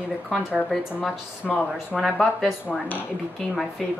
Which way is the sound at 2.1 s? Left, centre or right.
Centre.